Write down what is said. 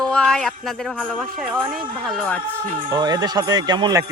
দোয়ায় আপনাদের ভালোবাসায় অনেক ভালো আছি। তো এদের সাথে কেমন লাগছে?